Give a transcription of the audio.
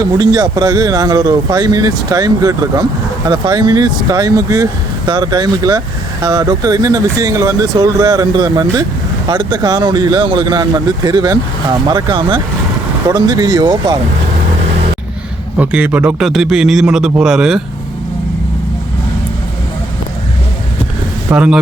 முடிஞ்ச பிறகு நாங்கள் ஒரு 5 மினிட்ஸ் டைம் கேட்டிருக்கோம். அந்த 5 மினிட்ஸ் டைமுக்கு தர டைமுக்குள்ள டாக்டர் என்னென்ன விஷயங்கள் வந்து சொல்கிறாருன்றதை வந்து அடுத்த காணொலியில் உங்களுக்கு நான் வந்து தருவேன். மறக்காமல் தொடர்ந்து வீடியோவை பாருங்கள். ஓகே, இப்போ டாக்டர் திருப்பி நீதிமன்றத்துக்கு போகிறாரு பாருங்க.